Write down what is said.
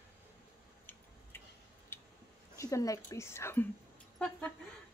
Chicken leg piece.